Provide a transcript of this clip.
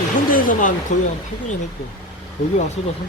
현대에서만 거의 한 8, 9년 했고 여기 와서도 한